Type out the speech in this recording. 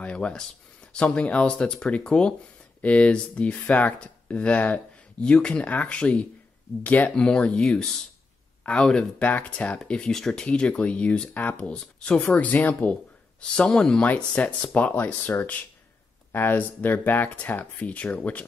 iOS. Something else that's pretty cool is the fact that you can actually get more use out of BackTap if you strategically use Apple's. So for example, someone might set Spotlight Search as their BackTap feature, which